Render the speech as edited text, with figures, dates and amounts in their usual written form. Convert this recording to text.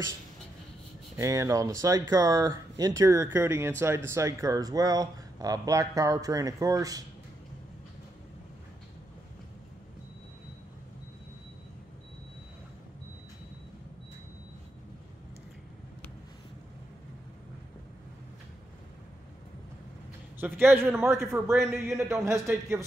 And on the sidecar, interior coating inside the sidecar as well. Black powertrain, of course. So if you guys are in the market for a brand new unit, don't hesitate to give us